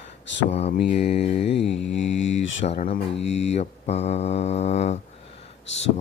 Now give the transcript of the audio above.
சுவாமியே சரணமையப்பா.